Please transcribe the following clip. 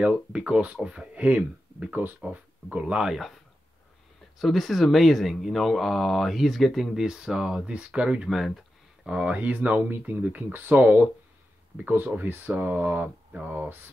Because of him, because of Goliath. So this is amazing, he's getting this discouragement. He's now meeting the King Saul because of his